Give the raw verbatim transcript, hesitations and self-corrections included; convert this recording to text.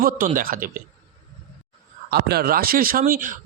পরিবর্তন দেখা দেবে। আপনার রাশির স্বামী।